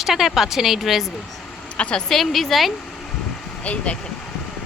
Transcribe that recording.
টাকায় পাচ্ছেন এই ড্রেসগুলো। আচ্ছা, সেম ডিজাইন, এই দেখেন।